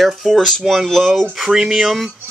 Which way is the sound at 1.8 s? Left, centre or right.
Centre.